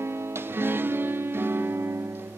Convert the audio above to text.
(no speech)